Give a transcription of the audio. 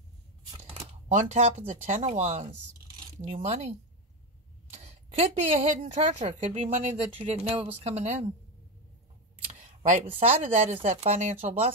On top of the Ten of Wands, new money. Could be a hidden treasure. Could be money that you didn't know was coming in. Right beside of that is that financial blessing.